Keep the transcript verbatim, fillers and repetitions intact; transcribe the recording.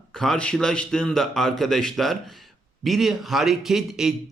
karşılaştığında arkadaşlar, biri hareket et.